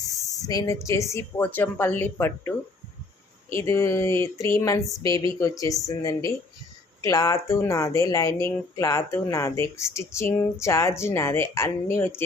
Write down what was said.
నేను వచ్చేసి పోచంపల్లి పట్టు. ఇది 3 మంత్స్ బేబీకి వచ్చేస్తుందండి. క్లాత్ నాదే, లైనింగ్ క్లాత్ నాదే, స్టిచ్చింగ్ ఛార్జ్ నాదే, అన్నీ వచ్చేసి.